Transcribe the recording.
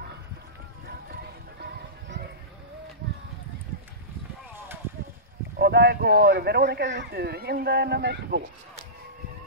Och där går Veronica ut ur hinder nummer 2.